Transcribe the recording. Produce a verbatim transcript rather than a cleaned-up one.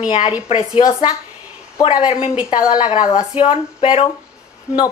Mi Ari preciosa, por haberme invitado a la graduación, pero no.